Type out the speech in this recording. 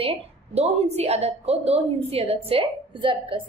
हैं दो हिंदसी अदद को दो हिंदसी अदद से ज़र्ब कर।